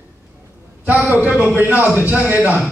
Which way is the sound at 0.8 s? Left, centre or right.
Right.